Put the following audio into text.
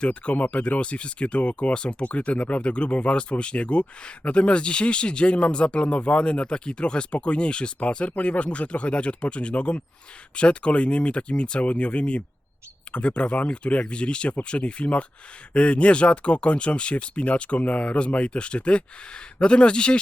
Od Coma Pedrosy, wszystkie dookoła są pokryte naprawdę grubą warstwą śniegu. Natomiast dzisiejszy dzień mam zaplanowany na taki trochę spokojniejszy spacer, ponieważ muszę trochę dać odpocząć nogom przed kolejnymi takimi całodniowymi wyprawami, które, jak widzieliście w poprzednich filmach, nierzadko kończą się wspinaczką na rozmaite szczyty. Natomiast dzisiejszy